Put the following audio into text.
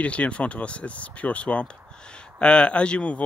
Immediately in front of us is pure swamp. As you move